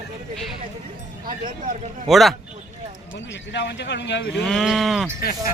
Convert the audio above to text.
ओढा. काढून घ्या.